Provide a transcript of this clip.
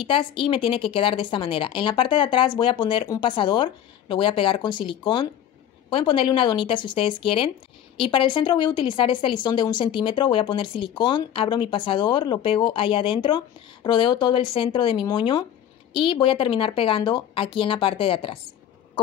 Y me tiene que quedar de esta manera. En la parte de atrás voy a poner un pasador, lo voy a pegar con silicón. Pueden ponerle una donita si ustedes quieren. Y para el centro voy a utilizar este listón de 1 centímetro, voy a poner silicón, abro mi pasador, lo pego ahí adentro, rodeo todo el centro de mi moño y voy a terminar pegando aquí en la parte de atrás.